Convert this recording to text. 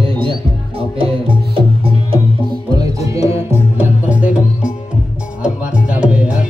Ya, oke. Boleh joget yang tertib, aman damai ya.